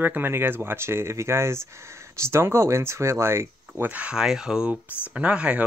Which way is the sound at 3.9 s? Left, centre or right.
Centre.